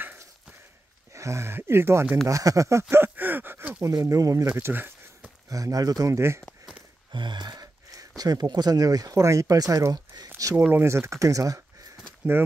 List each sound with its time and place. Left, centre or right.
1.1 s speech: right
2.2 s speech: right
2.9 s speech: right
3.8 s speech: right
4.6 s a sound: right
5.5 s speech: right
6.1 s speech: right
7.5 s a sound: right
8.2 s speech: right
9.2 s speech: right
10.7 s speech: right